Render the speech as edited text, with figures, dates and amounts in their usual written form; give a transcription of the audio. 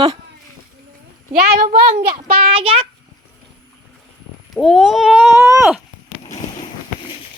ยายมาเบิ่งยะปลายักษ์ โอ้